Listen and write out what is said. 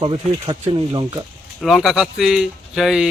কবে থেকে খাচ্ছেন এই লঙ্কা? লঙ্কা খাচ্ছি সেই।